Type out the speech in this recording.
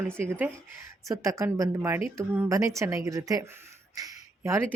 ಸಿಗುತ್ತೆ. ಸೊ ತಗೊಂಡು ಬಂದು ಮಾಡಿ, ತುಂಬಾ ಚೆನ್ನಾಗಿರುತ್ತೆ. ಯಾವ ರೀತಿ.